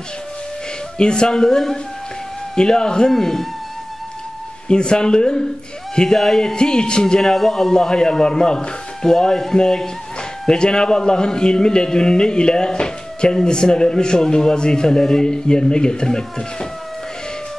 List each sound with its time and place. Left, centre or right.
0.9 s a man's voice: left
3.1 s speech: centre
4.6 s a man's voice: left
6.0 s speech: centre
6.5 s a man's voice: left
7.2 s speech: centre
7.7 s a man's voice: left